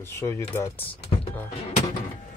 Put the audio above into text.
Show you that.